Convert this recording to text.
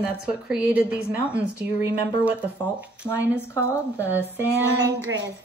That's what created these mountains. Do you remember what the fault line is called? The San Andreas.